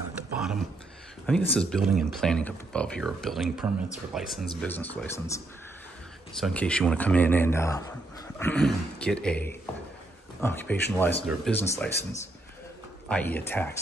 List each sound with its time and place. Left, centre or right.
0.4 s a sound: centre
1.2 s speech: centre
13.1 s speech: centre